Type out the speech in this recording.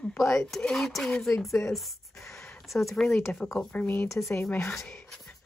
But ATEEZ exists. So it's really difficult for me to save my money.